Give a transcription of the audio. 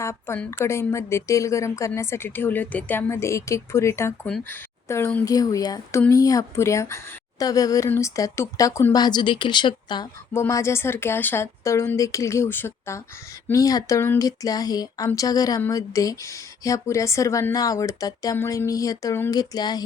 आपण कढईमध्ये तेल गरम करण्यासाठी ठेवले होते, त्यामध्ये एक एक पुरी टाकून तळून घेऊया. तुम्ही ह्या पुऱ्या तव्यावर नुसत्या तूप टाकून भाजू देखील शकता व माझ्यासारख्या अशा तळून देखील घेऊ शकता. मी ह्या तळून घेतल्या आहे. आमच्या घरामध्ये ह्या पुऱ्या सर्वांना आवडतात, त्यामुळे मी ह्या तळून घेतल्या आहे.